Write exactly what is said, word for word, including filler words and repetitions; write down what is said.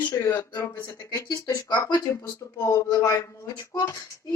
Робиться таке тісточко, а потім поступово вливаю молочко і